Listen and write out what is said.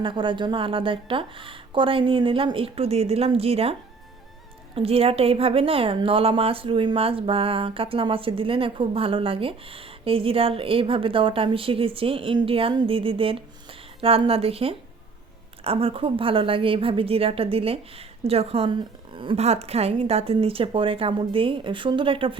করার জন্য আলাদা একটা কড়াই নিয়ে নিলাম, একটু দিয়ে দিলাম জিরা। জিরাটা এইভাবে না নলা মাছ, রুই মাছ বা কাতলা মাছে দিলে না খুব ভালো লাগে। এই জিরার এইভাবে দেওয়াটা আমি শিখেছি ইন্ডিয়ান দিদিদের রান্না দেখে। আমার খুব ভালো লাগে এইভাবে জিরাটা দিলে, যখন ভাত খাই দাঁতের নিচে পরে কামড় দিই, সুন্দর একটা।